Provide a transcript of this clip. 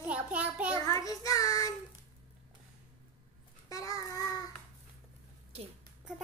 Help, help, help. Your heart is done. Ta-da! Okay.